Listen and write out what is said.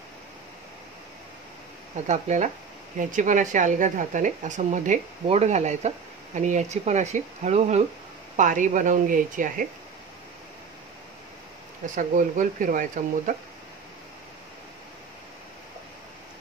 आता आपल्याला ह्याची पण अशी अलगद हाताने असं मध्ये बोट घालायचं आणि याची पण अशी हळूहळू पारी बनवून घ्यायची आहे. असा गोल गोल फिरवायचा मोदक.